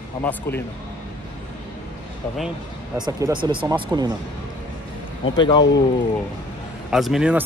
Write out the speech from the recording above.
A masculina. Tá vendo? Essa aqui é da seleção masculina. Vamos pegar o... As meninas.